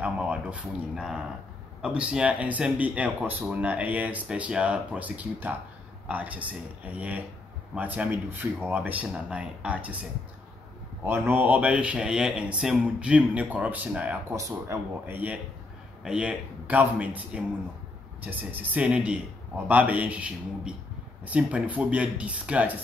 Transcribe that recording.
Ama w'adɔfo nyinaa. Abusua, nsɛm bi ɛrekɔ so na ɛyɛ special prosecutor a kyɛ sɛ ɛyɛ Martin Amidu firi hɔ abɛhyɛ n'anan a kyɛ sɛ ɔno ɔbɛhwehwɛ ɛyɛ nsɛm mu dream ne corruption a akɔ so ɛwɔ ɛyɛ government mu no. Kyɛ sɛ sesei no deɛ ɔba abɛyɛ nhwehwɛmu bi. Ɛsɛ mpanimfoɔ bi adi sika a kyɛ.